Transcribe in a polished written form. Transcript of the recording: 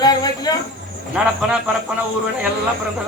எல்லார் வயிற்றுலையும் நடப்பன பரப்பன ஊர்வன எல்லாம் பிறந்தது.